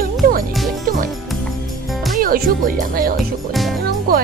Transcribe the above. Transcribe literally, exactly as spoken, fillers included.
শুনতো মানে শুনতো মানে আমার রসগোল্লা, আমার রসগোল্লা ওরম করে।